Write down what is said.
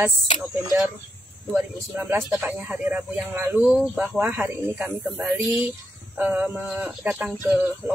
November 2019, tepatnya hari Rabu yang lalu, bahwa hari ini kami kembali datang ke